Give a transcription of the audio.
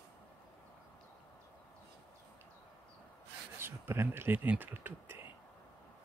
Adesso prenderli dentro tutti.